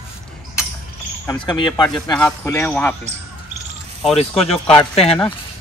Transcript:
कम से कम ये पार्ट जितने हाथ खुले हैं वहाँ पे। और इसको जो काटते हैं ना,